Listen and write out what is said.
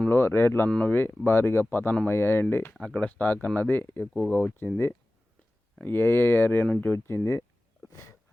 రేట్లు అన్నవి భారీగా పతనమయ్యాయండి. అక్కడ స్టాక్ అన్నది ఎక్కువగా వచ్చింది. ఏ ఏ ఏరియా నుంచి వచ్చింది?